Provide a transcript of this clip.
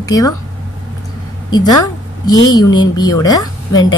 ஓகேவா? இதுதான் A union பியோட வென்.